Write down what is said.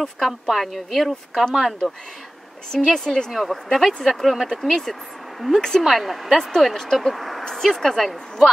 В компанию, веру в команду. Семья Селезневых, давайте закроем этот месяц максимально достойно, чтобы все сказали: «Вау!»